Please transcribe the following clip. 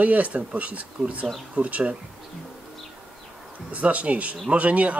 No jest ten poślizg, kurczę, znaczniejszy. Może nie